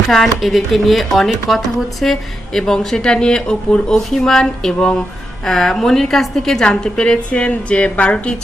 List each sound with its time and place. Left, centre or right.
0.1 s a woman's voice: centre